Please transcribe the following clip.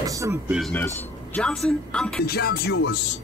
Some business. Johnson, the job's yours.